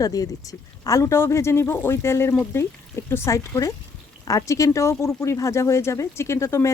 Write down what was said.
দিয়ে দিচ্ছি। আলুটাও ভেজে নিব ওই তেলের মধ্যেই একটু সাইড করে। আর চিকেনটাও পুরোপুরি ভাজা হয়ে যাবে। চিকেনটা তো।